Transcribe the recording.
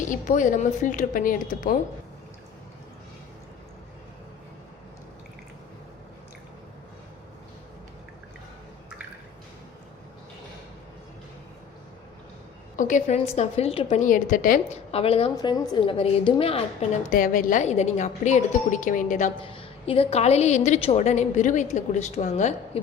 இப்போது இதை நம்ம ஃபில்ட்ரு பண்ணி எடுத்துப்போம். ஓகே ஃப்ரெண்ட்ஸ், நான் ஃபில்ட்ரு பண்ணி எடுத்துட்டேன். அவ்வளோதான் ஃப்ரெண்ட்ஸ், இதில் வேறு எதுவுமே ஆட் பண்ண தேவையில்லை. இதை நீங்கள் அப்படியே எடுத்து குடிக்க வேண்டியதான். இதை காலையில் எந்திரிச்ச உடனே வெறும் வயிற்றுல குடிச்சிட்டு வாங்க.